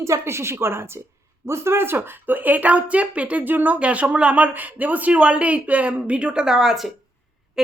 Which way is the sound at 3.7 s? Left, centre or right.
Right.